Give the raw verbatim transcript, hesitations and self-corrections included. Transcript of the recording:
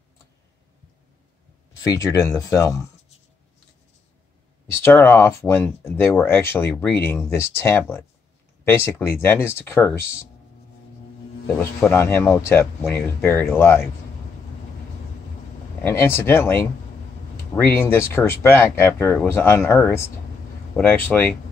Featured in the film. You start off when they were actually reading this tablet. Basically, that is the curse that was put on Imhotep when he was buried alive. And incidentally, reading this curse back after it was unearthed would actually